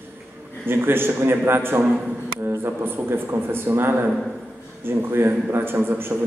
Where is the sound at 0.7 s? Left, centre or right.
Right.